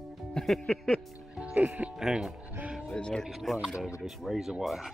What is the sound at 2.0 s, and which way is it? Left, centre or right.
Speech, centre.